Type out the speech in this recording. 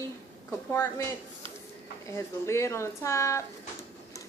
Compartments. It has a lid on the top.